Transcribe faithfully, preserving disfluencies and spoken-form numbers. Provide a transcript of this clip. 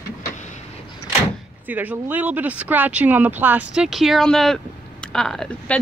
See, there's a little bit of scratching on the plastic here on the uh, bed.